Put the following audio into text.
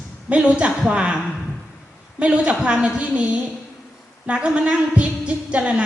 ไม่รู้จักความ ไม่รู้จักความในที่นี้ นะก็มานั่งพิจารณา